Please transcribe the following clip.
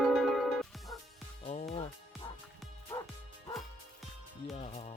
이야.